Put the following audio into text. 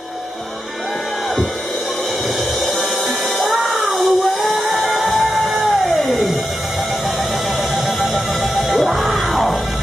All the way! Wow!